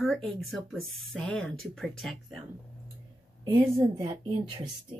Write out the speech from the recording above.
Her eggs up with sand to protect them. Isn't that interesting?